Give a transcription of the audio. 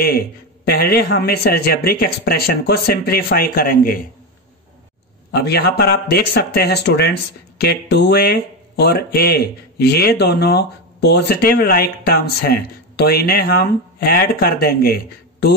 A। पहले हम इस अलजेब्रिक एक्सप्रेशन को सिंप्लीफाई करेंगे। अब यहां पर आप देख सकते हैं स्टूडेंट्स कि 2a और a ये दोनों positive like terms हैं, तो इन्हें हम ऐड कर देंगे। 2